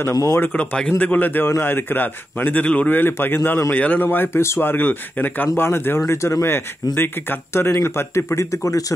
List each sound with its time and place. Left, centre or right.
0.1 s speech: left
0.6 s a man's voice: centre; by 8.8 s left